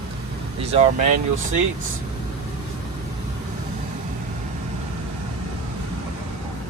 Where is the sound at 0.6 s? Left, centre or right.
Centre.